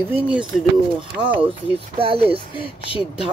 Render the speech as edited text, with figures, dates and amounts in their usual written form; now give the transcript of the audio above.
Leaving his house, his palace, Siddhartha.